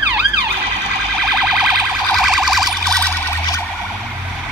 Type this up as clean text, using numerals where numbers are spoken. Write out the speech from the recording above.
(no speech)